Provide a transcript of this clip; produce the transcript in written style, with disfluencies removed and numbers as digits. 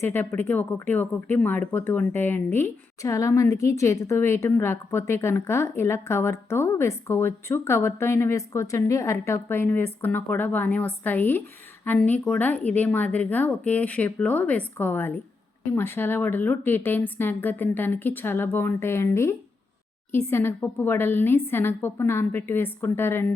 వేసేటప్పటికి ఒక్కొక్కటి ఒక్కొక్కటి మాడిపోతూ ఉంటాయండి. చాలామందికి చేతితో వేయటం రాకపోతే కనుక ఇలా కవర్తో వేసుకోవచ్చు. కవర్తో అయినా వేసుకోవచ్చండి, అరిటాకు పైన వేసుకున్నా కూడా బాగానే వస్తాయి. అన్నీ కూడా ఇదే మాదిరిగా ఒకే షేప్లో వేసుకోవాలి. ఈ మసాలా వడలు టీ టైం స్నాక్గా తినడానికి చాలా బాగుంటాయండి. ఈ శనగపప్పు వడల్ని శనగపప్పు నానబెట్టి వేసుకుంటారండి.